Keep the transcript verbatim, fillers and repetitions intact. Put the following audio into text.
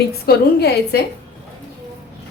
Mix करून घ्यायचे.